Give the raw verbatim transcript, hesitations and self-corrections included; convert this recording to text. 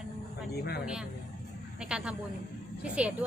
วัน ดีมาก พรุ่งเนี้ย เลยครับ ในการทำบุญพิเศษด้วย